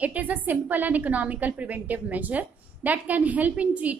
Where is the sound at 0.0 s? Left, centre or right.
Centre.